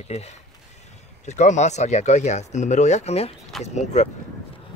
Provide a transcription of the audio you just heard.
Just go on my side, yeah, go here. In the middle, yeah, come here. There's more grip.